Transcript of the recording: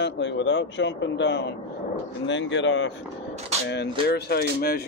Gently without jumping down, and then get off. And there's how you measure.